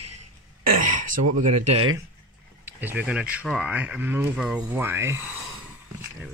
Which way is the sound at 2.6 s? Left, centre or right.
Centre.